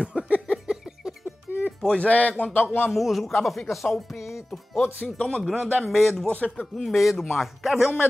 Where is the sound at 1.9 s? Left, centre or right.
Left.